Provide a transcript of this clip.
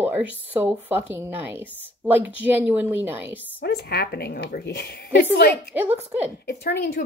Are so fucking nice. Like, genuinely nice. What is happening over here? This is like, it looks good. It's turning into a